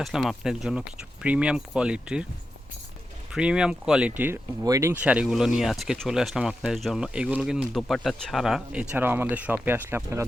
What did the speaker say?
আসলাম আপনাদের জন্য কিছু প্রিমিয়াম কোয়ালিটির ওয়েডিং শাড়িগুলো নিয়ে আজকে চলে আসলাম আপনাদের জন্য। এগুলো কিন্তু দোপাট্টা ছাড়া, এছাড়াও আমাদের শপে আসলে আপনারা।